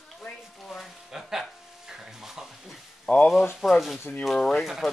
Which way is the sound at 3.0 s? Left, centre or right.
Left.